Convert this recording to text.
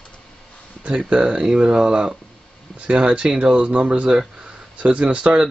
Take that and even it all out. See how I change all those numbers there? So it's going to start at